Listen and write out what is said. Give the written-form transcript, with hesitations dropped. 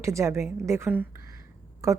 যাবে। দেখুন।